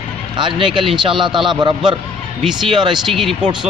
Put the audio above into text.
आज नहीं कल इंशाअल्लाह ताला बराबर BC और ST की रिपोर्ट्स।